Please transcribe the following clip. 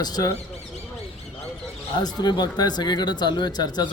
महाराष्ट्र. आज तुम्ही बघताय, सगळीकडे चालू आहे चर्चा.